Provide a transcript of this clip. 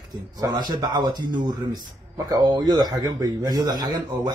Walaasheed baa caawa tii noo warramaysa. Marka oo iyadoo xagan bay meesha. Iyadoo xagan oo.